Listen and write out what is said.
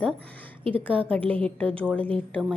ಇದಕ್ಕೆ ಕಡಲೆ ಹಿಟ್ಟು, ಜೋಳದ ಹಿಟ್ಟು.